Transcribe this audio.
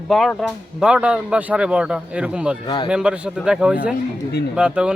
12টা বা 12:30 এরকম বাজে মেম্বারের সাথে দেখা হয়েছে বা তখন।